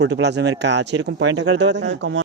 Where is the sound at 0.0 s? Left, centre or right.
Right.